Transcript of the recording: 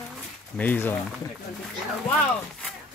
Maison. Wow.